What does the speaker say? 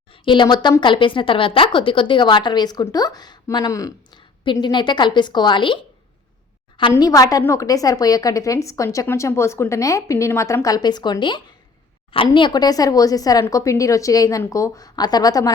ఇలా మొత్తం కలిపేసిన తర్వాత కొద్ది కొద్దిగా వాటర్ వేసుకుంటూ మనం పిండిని అయితే కలిపేసుకోవాలి. అన్ని వాటర్ను ఒకటేసారి పోయకండి ఫ్రెండ్స్, కొంచెం కొంచెం పోసుకుంటూనే పిండిని మాత్రం కలిపేసుకోండి. అన్నీ ఒకటేసారి పోసేసారనుకో పిండి రొచ్చుగా అయిందనుకో, ఆ తర్వాత.